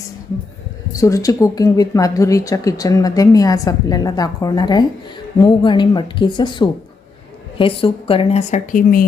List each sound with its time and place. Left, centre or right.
0.9 s a woman's voice: centre; by 9.0 s left